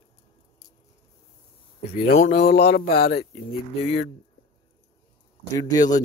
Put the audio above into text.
If you don't know a lot about it, you need to do your due diligence.